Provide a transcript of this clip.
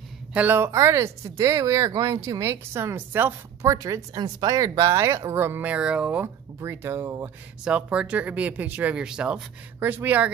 Hello artists, today we are going to make some self-portraits inspired by Romero Britto. Self-portrait would be a picture of yourself. Of course, we are